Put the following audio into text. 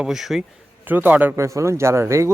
অবশ্যই দ্রুত অর্ডার করে ফেলুন। যারা রেগুলার।